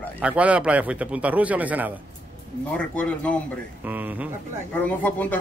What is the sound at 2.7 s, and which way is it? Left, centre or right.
Speech, centre.